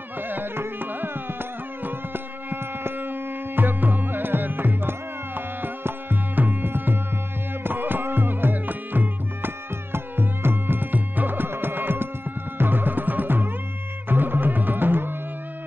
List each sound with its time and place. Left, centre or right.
0.2 s music: right